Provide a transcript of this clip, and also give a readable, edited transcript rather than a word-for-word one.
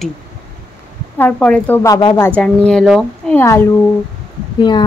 তারপরে তো বাবা বাজার নিয়ে এলো, এই আলু, পেঁয়াজ।